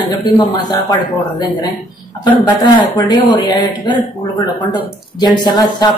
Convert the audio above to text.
எப்படிம்மா சாப்பாடு போடுறதுங்கிறேன். அப்புறம் பார்த்தா கொண்டே ஒரு 7-8 பேர் உள்ளுக்குள்ள கொண்டு ஜென்ட்ஸ் எல்லாம்.